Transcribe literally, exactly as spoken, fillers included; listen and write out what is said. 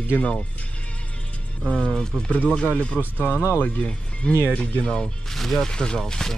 Оригинал. Предлагали просто аналоги, не оригинал. Я отказался.